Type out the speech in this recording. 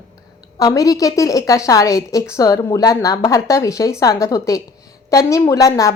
अमेरिकेतील एका शाळेत एक सर मुलांना भारताविषयी सांगत होते. त्यांनी मुलांना.